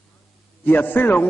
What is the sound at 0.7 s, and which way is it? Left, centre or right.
Speech, left.